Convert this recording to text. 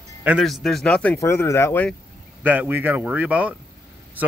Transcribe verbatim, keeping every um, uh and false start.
And there's, there's nothing further that way that we gotta worry about. So.